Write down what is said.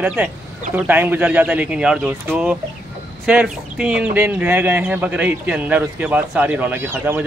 रहते हैं तो टाइम गुजर जाता है। लेकिन यार दोस्तों सिर्फ 3 दिन रह गए हैं बकरीद के अंदर, उसके बाद सारी रौनकें ख़त्म हो।